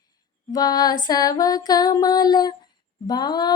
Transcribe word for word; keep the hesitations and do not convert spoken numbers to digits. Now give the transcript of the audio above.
Vasava Kamala.